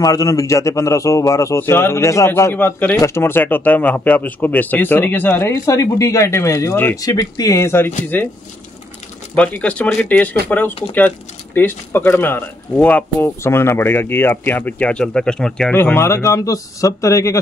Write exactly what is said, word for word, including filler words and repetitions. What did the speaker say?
Margin में बिक जाते हैं, पंद्रह सौ, बारह सौ, तेरह सौ, जैसा आपका बात करें कस्टमर सेट होता है वहाँ पे आप इसको बेच सकते हो। इस तरीके से आ रहे हैं। ये सारी बुटीक आइटम है जी और अच्छी बिकती है ये सारी चीजें। बाकी कस्टमर के टेस्ट के ऊपर है, उसको क्या टेस्ट पकड़ में आ रहा है वो आपको समझना पड़ेगा कि आपके यहाँ पे क्या चलता है, कस्टमर क्या। भाई हमारा काम तो सब तरह के।